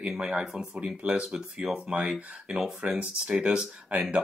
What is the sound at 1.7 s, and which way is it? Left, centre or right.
Speech, right.